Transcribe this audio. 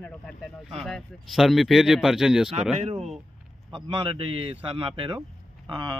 Sir, మీ పేరు చెప్పి పరిచయం నా చేసుకోరా? పేరు పద్మారెడ్డి సార్. నా పేరు.